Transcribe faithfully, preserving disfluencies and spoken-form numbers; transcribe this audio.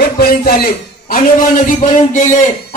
पर्यंत आले, अनोबा नदीपर्यंत गेले.